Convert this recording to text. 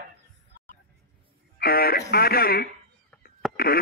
और आजम।